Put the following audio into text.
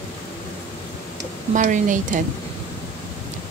Marinated.